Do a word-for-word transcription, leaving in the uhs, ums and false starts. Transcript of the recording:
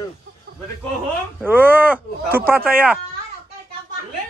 Better go home. Oh, to Pattaya.